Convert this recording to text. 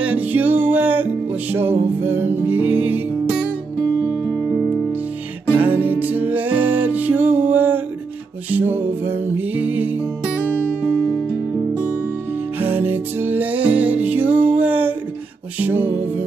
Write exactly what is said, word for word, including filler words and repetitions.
Your word wash over me. I need to let your word wash over me. I need to let your word wash over.